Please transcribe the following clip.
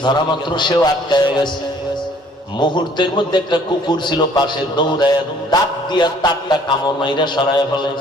ধরা মাত্র সেও আটকায় গেছে। মুহূর্তের মধ্যে একটা কুকুর ছিল পাশে, দৌড়ায় দাঁত দিয়া তারটা কামড় মাইরা সরায় ফেলে।